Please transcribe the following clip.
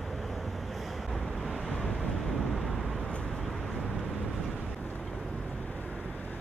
(no speech)